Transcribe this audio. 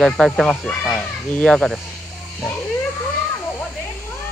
がいっぱい来てますよ。はい、賑やかです。ね。